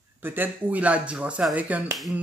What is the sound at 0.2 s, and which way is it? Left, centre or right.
Speech, right.